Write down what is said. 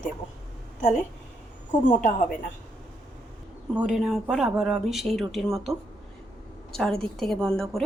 দেব, তাহলে খুব মোটা হবে না। ভরে নেওয়ার পর আবারও আমি সেই রুটির মতো চারিদিক থেকে বন্ধ করে।